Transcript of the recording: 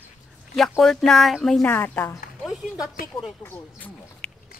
Yakult na may nata. 美味しいんだって、これすごい。